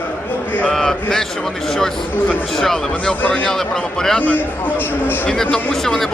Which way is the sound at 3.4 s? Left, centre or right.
Centre.